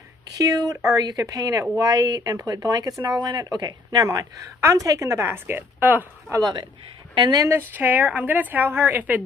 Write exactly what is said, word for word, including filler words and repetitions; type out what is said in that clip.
Cute, or you could paint it white and put blankets and all in it. Okay, never mind. I'm taking the basket. Oh, I love it. And then this chair, I'm gonna tell her if it